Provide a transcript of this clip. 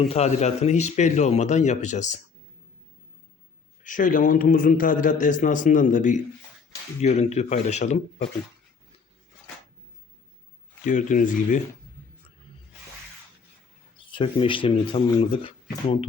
Tadilatını hiç belli olmadan yapacağız. Şöyle montumuzun tadilat esnasından da bir görüntü paylaşalım. Bakın. Gördüğünüz gibi sökme işlemini tamamladık.